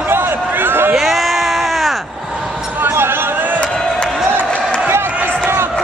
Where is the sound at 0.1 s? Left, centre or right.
Right.